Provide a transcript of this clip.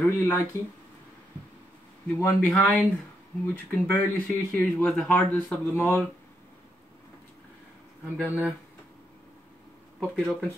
Really lucky. The one behind, which you can barely see here, was the hardest of them all. I'm gonna pop it open.